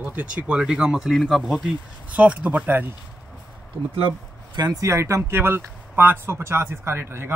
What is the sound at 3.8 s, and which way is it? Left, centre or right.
Speech, centre.